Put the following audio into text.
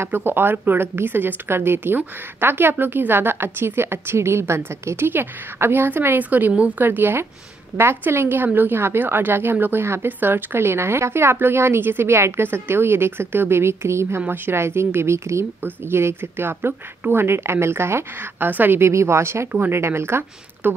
आप लोग को और प्रोडक्ट भी सजेस्ट कर देती हूँ ताकि आप लोग की ज़्यादा अच्छी से अच्छी डील बन सके, ठीक है। अब यहाँ से मैंने इसको रिमूव कर दिया है। बैक चलेंगे हम लोग यहाँ पे और जाके हम लोग को यहाँ पे सर्च कर लेना है, या फिर आप लोग यहाँ नीचे से भी ऐड कर सकते हो। ये देख सकते हो बेबी क्रीम है, moisturising baby cream, ये देख सकते हो आप लोग 200 ml का है, sorry baby wash है 200 ml का। तो।